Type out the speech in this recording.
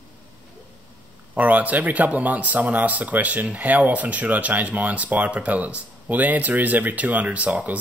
Alright, so every couple of months someone asks the question, how often should I change my Inspire propellers? Well, the answer is every 200 cycles.